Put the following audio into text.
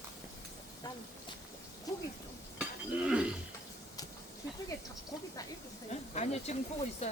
난 고기 좀. 저쪽에 고기 다 익었어요. 아니요, 지금 보고 있어요.